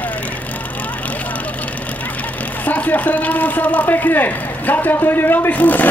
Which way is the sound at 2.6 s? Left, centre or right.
Left.